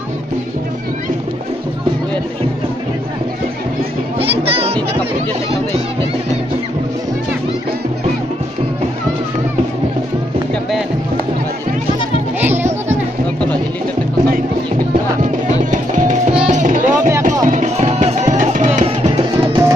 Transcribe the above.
Tundi te kapuje te kawe.